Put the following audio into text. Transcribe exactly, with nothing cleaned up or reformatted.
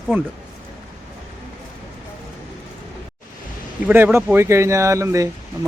ഉണ്ട്. ഇവിടെ എവിടെ പോയി കഴിഞ്ഞാലും ദേ.